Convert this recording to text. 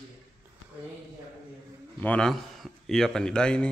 Umeona? Hii hapa ni dining.